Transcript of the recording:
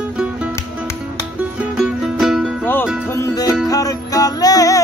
প্রথম দেখার কালে।